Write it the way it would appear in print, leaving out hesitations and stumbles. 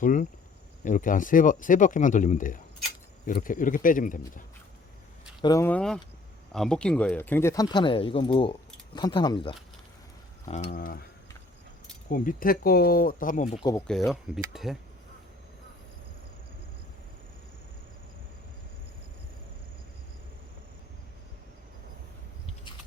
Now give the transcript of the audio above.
둘, 이렇게 한 세 바퀴만 돌리면 돼요. 이렇게 빼주면 됩니다. 그러면 묶인 거예요. 굉장히 탄탄해요. 이건 뭐 탄탄합니다. 그 밑에 것도 한번 묶어 볼게요. 밑에.